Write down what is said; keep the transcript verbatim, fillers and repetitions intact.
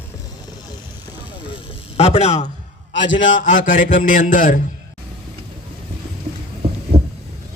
આપણા આજના આ કાર્યક્રમની અંદર.